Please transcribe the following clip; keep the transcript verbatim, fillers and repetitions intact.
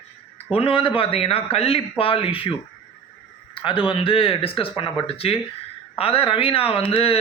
ஒன்று வந்து பார்த்தீங்கன்னா கள்ளிப்பால் இஷ்யூ, அது வந்து டிஸ்கஸ் பண்ணப்பட்டுச்சு. அதை ரவீனா வந்து.